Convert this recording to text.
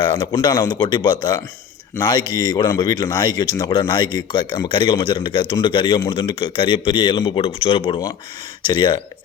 அந்த குண்டானை வந்து கொட்டி பார்த்தா நாய்க்கு கூட, நம்ம வீட்டில் நாய்க்கு வச்சுருந்தா கூட நாய்க்கு நம்ம கறி குழம்பு வச்சா 2 துண்டு கறியோ 3 துண்டு கறியோ பெரிய எலும்பு போட்டு சோறு போடுவோம், சரியா?